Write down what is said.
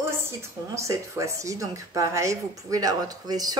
Au citron cette fois-ci. Donc pareil, vous pouvez la retrouver sur